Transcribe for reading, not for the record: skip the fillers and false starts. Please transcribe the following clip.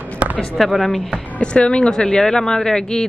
Esta para mí. Este domingo es el Día de la Madre aquí.